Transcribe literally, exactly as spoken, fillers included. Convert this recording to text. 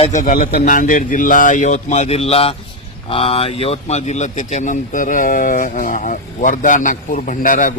झालं तर नांदेड जिल्हा, यवतमाळ जिल्हा, अं, यवतमाळ जिल्हा, त्याच्यानंतर अं, वर्धा, नागपूर, भंडारा.